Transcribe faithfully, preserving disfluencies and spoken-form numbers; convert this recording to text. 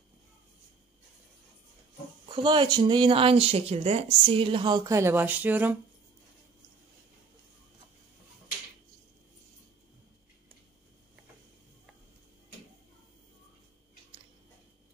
Kulağı için de yine aynı şekilde sihirli halkayla başlıyorum.